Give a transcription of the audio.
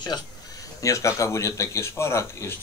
Сейчас несколько будет таких шпарок из